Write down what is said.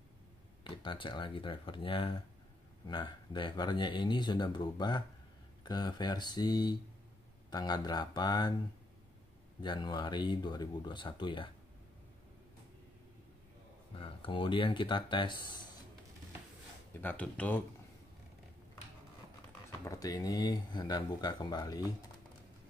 Kita cek lagi drivernya. Nah, drivernya ini sudah berubah ke versi tanggal 8 Januari 2021 ya. Nah, kemudian kita tes, kita tutup seperti ini dan buka kembali.